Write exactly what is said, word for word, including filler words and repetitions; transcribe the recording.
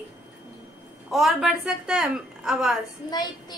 और बढ़ सकता है आवाज? नहीं।